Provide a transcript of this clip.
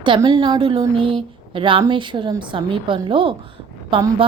తమిళనాడులోని రామేశ్వరం సమీపంలో పంబా.